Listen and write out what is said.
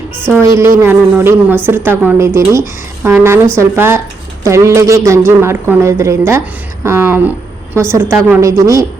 So ಇಲ್ಲಿ ನಾನು ನೋಡಿ ಮೊಸರು ತಗೊಂಡಿದ್ದೀನಿ. ನಾನು ಸ್ವಲ್ಪ ತೆಳ್ಳಗೆ ಗಂಜಿ ಮಾಡ್ಕೊಂಡಿದ್ರಿಂದ ಮೊಸರು ತಗೊಂಡಿದ್ದೀನಿ.